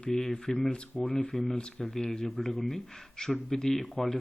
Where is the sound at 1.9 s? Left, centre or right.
Centre.